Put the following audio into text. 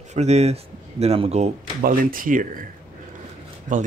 For this, then I'm gonna go volunteer.